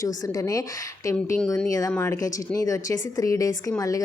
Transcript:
చూస్తుంటేనే టెంప్టింగ్ ఉంది కదా మామిడికాయ చట్నీ. ఇది వచ్చేసి 3 డేస్కి మళ్ళీ.